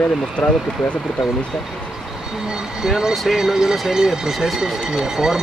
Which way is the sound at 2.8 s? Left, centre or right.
Centre.